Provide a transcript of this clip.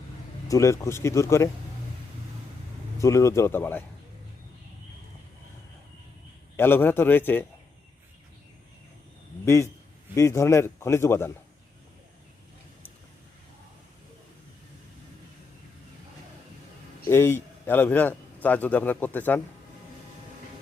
চুলের খুশকি দূর করে, চুলের উজ্জ্বলতা বাড়ায়। অ্যালোভেরাতে রয়েছে 20 ধরনের খনিজ উপাদান। এই অ্যালোভেরা চাষ যদি আপনারা করতে চান,